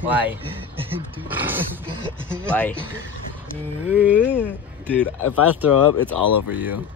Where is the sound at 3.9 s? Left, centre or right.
Centre.